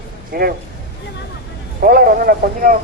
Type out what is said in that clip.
இது சோலார் வந்து நான் கொஞ்ச நாள்.